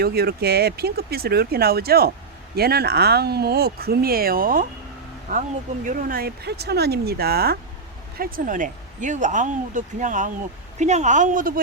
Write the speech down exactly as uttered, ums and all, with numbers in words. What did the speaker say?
여기 이렇게 핑크빛으로 이렇게 나오죠? 얘는 앙무 금이에요. 앙무금 요런 아이 팔천 원입니다. 팔천 원에. 얘 앙무도 그냥 앙무, 그냥 앙무도.